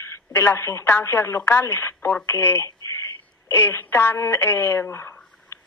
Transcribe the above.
De las instancias locales, porque están